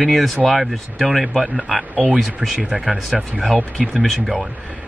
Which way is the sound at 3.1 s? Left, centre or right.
Right.